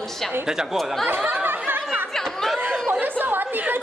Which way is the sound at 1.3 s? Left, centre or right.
Right.